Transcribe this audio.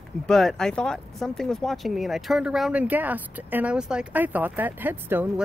But I thought something was watching me, and I turned around and gasped, and I was like, I thought that headstone was